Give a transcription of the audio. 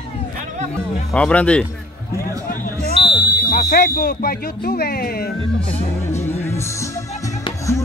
Vamos, Brandy. Pa' Facebook, pa' YouTube.